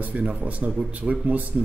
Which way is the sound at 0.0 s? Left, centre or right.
Right.